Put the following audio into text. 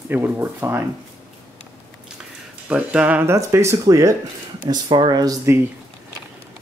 It would work fine. But that's basically it as far as the